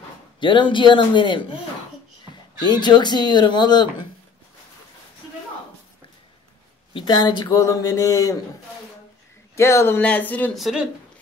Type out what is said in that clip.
Canım cihanım benim. Seni çok seviyorum oğlum. Bir tanecik oğlum benim. Gel oğlum lan, sürün sürün.